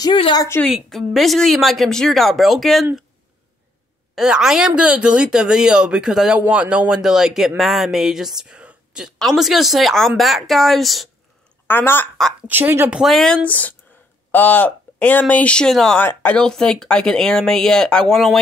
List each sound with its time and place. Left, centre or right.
0.0 s a woman's voice: left
0.7 s a woman's voice: centre
4.1 s speech: centre
9.2 s a woman's voice: centre
11.6 s speech: left
12.4 s speech: right
13.0 s a woman's voice: centre
13.5 s speech: left
15.7 s a woman's voice: centre
16.0 s speech: left
16.3 s speech: centre